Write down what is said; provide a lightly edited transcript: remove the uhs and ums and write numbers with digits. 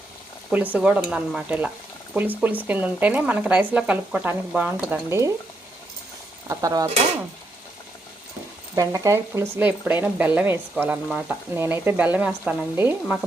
పులుసు కూడా ఉందన్నమాట. ఇలా పులుసు పులుసు కింద ఉంటేనే మనకి రైస్లో కలుపుకోవటానికి బాగుంటుందండి. ఆ తర్వాత బెండకాయ పులుసులో ఎప్పుడైనా బెల్లం వేసుకోవాలన్నమాట. నేనైతే బెల్లం వేస్తానండి. మాకు.